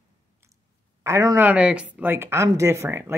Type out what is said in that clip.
I don't know how to, like, I'm different.